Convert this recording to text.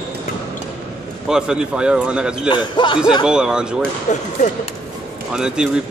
Ouais, Friendly Fire, on aurait dû le disable avant de jouer. On a été.